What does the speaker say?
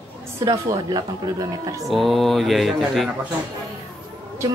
Sudah full 82 meter. Oh iya, jadi.